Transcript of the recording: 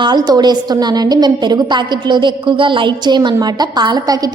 పాలు తోడేస్తున్నానండి. మేము పెరుగు ప్యాకెట్లోది ఎక్కువగా లైక్ చేయమన్నమాట. పాల ప్యాకెట్.